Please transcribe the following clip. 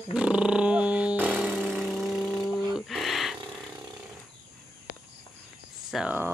So,